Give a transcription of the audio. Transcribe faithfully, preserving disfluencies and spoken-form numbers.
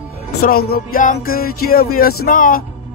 ស្រស់គ្រប់យ៉ាងគឺជាវាសនា។